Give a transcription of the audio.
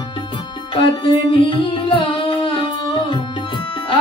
पत्नी लाओ।